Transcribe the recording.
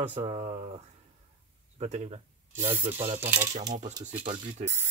Ça, c'est pas terrible. Là, je vais pas la peindre entièrement parce que c'est pas le but.